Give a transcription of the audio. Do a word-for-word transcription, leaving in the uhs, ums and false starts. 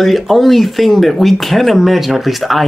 The only thing that we can imagine, or at least I